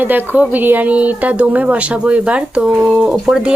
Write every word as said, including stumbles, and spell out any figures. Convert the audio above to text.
দেখো বিরিয়ানিটা দমে বসাবো এবার। তো ওপর দিয়ে।